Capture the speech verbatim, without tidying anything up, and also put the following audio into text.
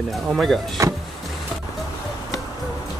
Now. Oh my gosh.